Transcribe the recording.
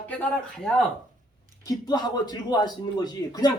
깨달아 가야 기뻐하고 즐거워할 수 있는 것이 그냥.